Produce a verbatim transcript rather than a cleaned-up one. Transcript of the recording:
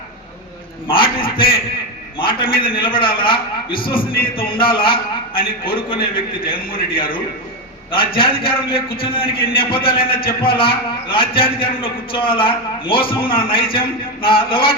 మాట ఇస్తే మాట మీద నిలబడాలా, విశ్వసనీయత ఉండాలా అని కోరుకునే వ్యక్తి జగన్మోహన్ రెడ్డి గారు. రాజ్యాధికారంలో కూర్చునేదానికి ఎన్ని అబద్ధాలైనా చెప్పాలా, రాజ్యాధికారంలో కూర్చోవాలా, మోసం నా నైజం, నా అలవాటు.